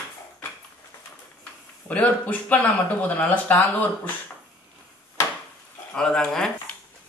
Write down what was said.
ஒரே ஒரு புஷ் பண்ணால் மட்டும் போதும், நல்லா ஸ்ட்ராங்காக ஒரு புஷ், அவ்வளோதாங்க.